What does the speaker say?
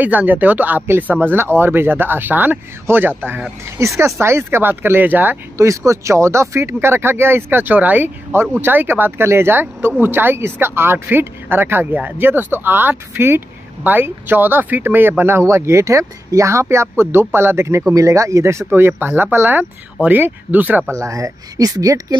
जान जाते हो तो आपके लिए समझना और भी ज़्यादा आसान हो जाता है। इसका साइज़ का बात कर लिया जाए तो इसको 14 फीट का रखा गया है इसका चौड़ाई, और ऊंचाई का बात कर लिया जाए तो ऊंचाई इसका 8 फीट रखा गया है। जी दोस्तों, 8 feet by 14 feet में ये बना हुआ गेट है। यहाँ पे आपको दो पल्ला देखने को मिलेगा, ये देख सकते हो, ये पहला पल्ला है और ये दूसरा पल्ला है। इस गेट के